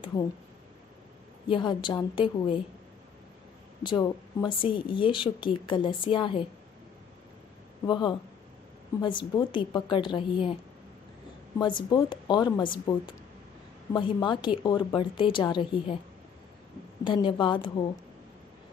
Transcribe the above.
हूँ यह जानते हुए जो मसीह यीशु की कलीसिया है वह मजबूती पकड़ रही है, मजबूत और मजबूत महिमा की ओर बढ़ते जा रही है। धन्यवाद हो।